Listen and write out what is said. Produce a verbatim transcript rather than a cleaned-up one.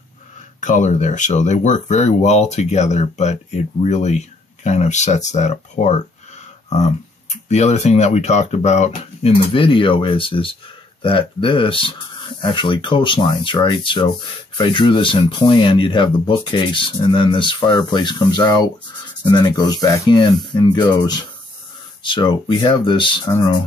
color there. So they work very well together, but it really kind of sets that apart. Um, the other thing that we talked about in the video is, is that this actually coastlines, right? So if I drew this in plan, you'd have the bookcase, and then this fireplace comes out, and then it goes back in and goes. So we have this, I don't know,